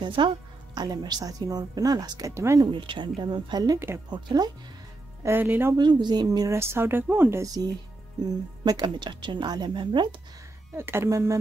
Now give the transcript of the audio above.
ስንገዛ አለመርሳት ይኖርብናል፣ አስቀድመን ዊልቸር እንደምንፈልግ airport ላይ። ሌላው ብዙ ጊዜ የሚረሳው ደግሞ እንደዚህ መቀመጫችንን አለመምረጥ፣ ቀድመን።